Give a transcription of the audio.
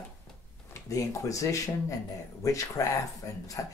The Inquisition and the witchcraft, and